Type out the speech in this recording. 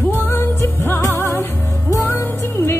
วันที่ผ่านวันที่มี